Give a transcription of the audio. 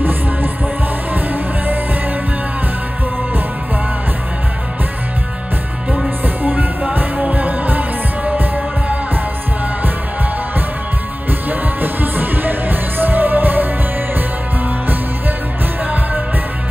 Somos palabras, siempre me acompañas. Todos ocultamos las horas largas, y ya que tu silencio de tu identidad.